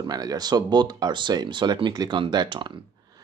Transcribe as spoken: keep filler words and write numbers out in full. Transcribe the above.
Manager. So both are same. So let me click on that one.